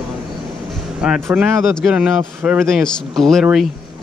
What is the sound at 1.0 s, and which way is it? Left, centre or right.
Speech, centre.